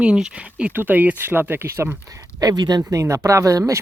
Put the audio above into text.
Zmienić i tutaj jest ślad jakiejś tam ewidentnej naprawy.